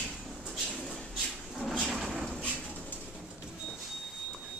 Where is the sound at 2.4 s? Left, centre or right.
Left.